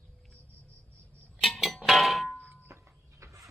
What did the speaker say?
(no speech)